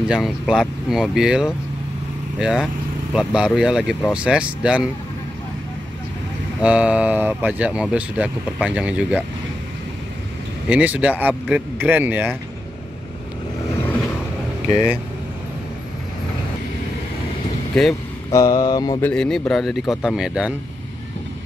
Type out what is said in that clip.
Panjang plat mobil ya, plat baru ya, lagi proses, dan pajak mobil sudah aku perpanjang juga. Ini sudah upgrade grand ya. Oke, mobil ini berada di kota Medan.